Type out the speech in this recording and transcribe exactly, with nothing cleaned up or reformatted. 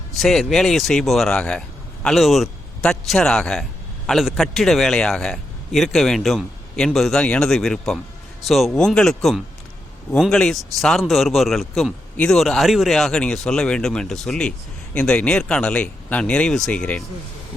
சே வேலையை செய்பவராக அல்லது ஒரு தச்சராக அல்லது கட்டிட வேலையாக இருக்க வேண்டும் என்பதுதான் எனது விருப்பம். ஸோ உங்களுக்கும் உங்களை சார்ந்து வருபவர்களுக்கும் இது ஒரு அறிவுரையாக நீங்கள் சொல்ல வேண்டும் என்று சொல்லி இந்த நேர்காணலை நான் நிறைவு செய்கிறேன்.